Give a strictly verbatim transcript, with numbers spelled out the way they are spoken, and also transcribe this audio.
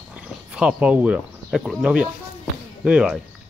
Fa paura. Eccolo, andiamo via. Dove vai?